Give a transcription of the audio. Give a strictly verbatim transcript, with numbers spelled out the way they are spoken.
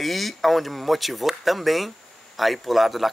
Aí, onde me motivou também a ir pro lado da